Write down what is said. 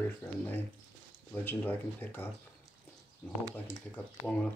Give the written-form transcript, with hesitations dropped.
Very friendly. Legend I can pick up, and hope I can pick up long enough.